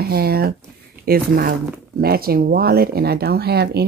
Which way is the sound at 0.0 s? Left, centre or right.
Right.